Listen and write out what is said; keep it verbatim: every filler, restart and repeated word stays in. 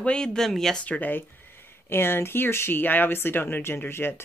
Weighed them yesterday, and he or she, I obviously don't know genders yet,